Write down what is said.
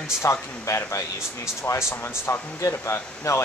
Talking bad about you. Sneeze twice, someone's talking good about. No,